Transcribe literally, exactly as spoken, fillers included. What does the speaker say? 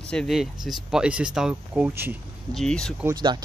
Você vê esses, esses tal coach de isso, coach daquilo.